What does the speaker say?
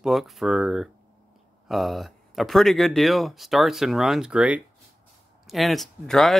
For a pretty good deal. Starts and runs great, and it's dry.